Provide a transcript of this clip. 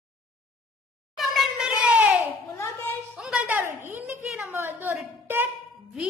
நண்பர்களே, உங்கள் தருண். இன்னைக்கு நம்ம வந்து ஒரு டெக்.